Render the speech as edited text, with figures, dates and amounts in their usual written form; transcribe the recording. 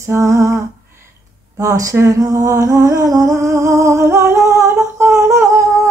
Passerà la la la la la la la la.